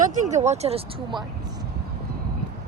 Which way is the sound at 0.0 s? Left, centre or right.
Right.